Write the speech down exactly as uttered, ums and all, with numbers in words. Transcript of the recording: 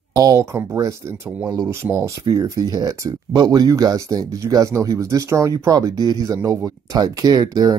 all compressed into one little small sphere if he had to. But what do you guys think? Did you guys know he was this strong? You probably did. He's a Nova type character.